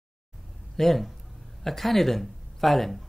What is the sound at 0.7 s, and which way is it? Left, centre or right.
Speech, centre.